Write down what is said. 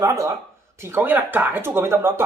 Đó nữa thì có nghĩa là cả cái trụ cột bê tông đó.